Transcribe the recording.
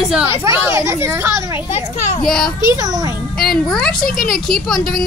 Right here. This is Colin right here. That's Colin. Yeah. He's a Marine. And we're actually gonna keep on doing